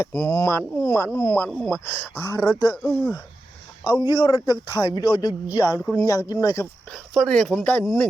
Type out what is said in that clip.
มันมันมันมันเราจะ เอางี้เราจะถ่ายวิดีโอยาวๆนะครับยาวจังหน่อยครับฝรั่งผมได้หนึ่ง